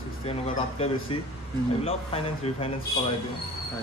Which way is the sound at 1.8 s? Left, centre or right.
Centre.